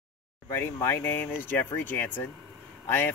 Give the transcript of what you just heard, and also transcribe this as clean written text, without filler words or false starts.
Everybody, my name is Jeffrey Jansen. I am